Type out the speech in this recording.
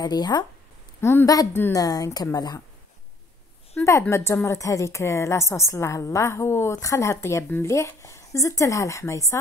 عليها ومن بعد نكملها. من بعد ما تجمرت هذيك la sauce الله الله ودخلها الطياب مليح، زدت لها الحميصه.